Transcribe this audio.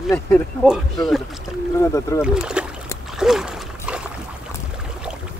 들어간다, 들어간다, 들어간다.